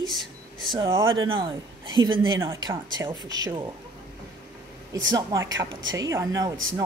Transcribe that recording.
So I don't know. Even then I can't tell for sure. It's not my cup of tea. I know it's not.